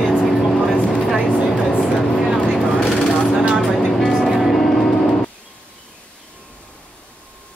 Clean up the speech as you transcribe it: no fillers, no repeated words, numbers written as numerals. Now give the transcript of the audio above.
Jetzt Mittwoch mal frei sind besser. Ja. Egal, ja, dann arbeite ich nicht so viel.